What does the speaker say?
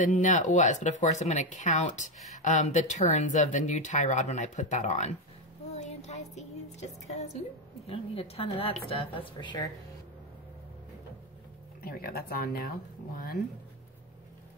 The nut was, but of course I'm gonna count the turns of the new tie rod when I put that on. A little anti-seize, just cause you don't need a ton of that stuff, that's for sure. There we go, that's on now. One.